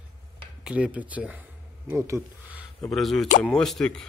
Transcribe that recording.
Крепится. Ну, тут образуется мостик.